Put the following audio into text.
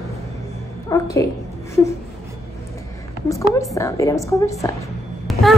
Ok. Vamos conversando, iremos conversar. Ah,